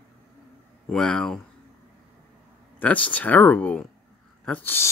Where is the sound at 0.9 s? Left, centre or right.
Centre.